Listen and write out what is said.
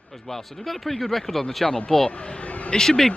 as well. So they've got a pretty good record on the channel, but it should be